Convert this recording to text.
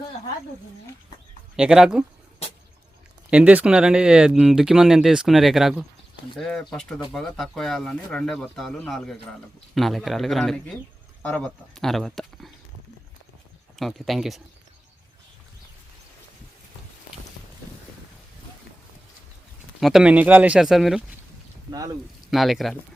ఎకరాకు ఎంత వేసుకున్నారండి? దుక్కి మంది ఎంత వేసుకున్నారు ఎకరాకు? అంటే ఫస్ట్ దెబ్బగా తక్కువ వేయాలని రెండే బత్తాలు 4 ఎకరాలకు. 4 ఎకరాలకు రెండు. ఎకరానికి అరబత్త. అరబత్త. Okay, thank you sir. మొత్తం ఎన్ని ఎకరాలు వేసారు సార్ మీరు? 4. 4 ఎకరాలు.